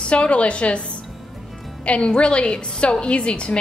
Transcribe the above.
So delicious and really so easy to make.